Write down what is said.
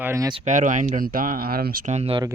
பாருங்கள், ஸ்பேர் வாங்கிட்டு வந்துட்டோம், ஆரம்பிச்சிட்டோம். இந்த.